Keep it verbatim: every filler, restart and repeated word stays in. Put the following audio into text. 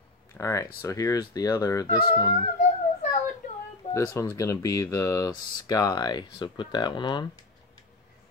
Alright, so here's the other. This one. Oh, this is so adorable. This one's gonna be the sky. So put that one on.